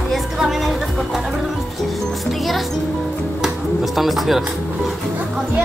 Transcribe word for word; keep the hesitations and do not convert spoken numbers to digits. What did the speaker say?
Y es que también necesitas cortar. A ver, dame las tijeras. ¿Las tijeras? ¿Dónde están las tijeras?